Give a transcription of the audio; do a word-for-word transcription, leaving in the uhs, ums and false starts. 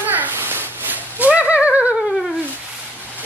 Woohoo!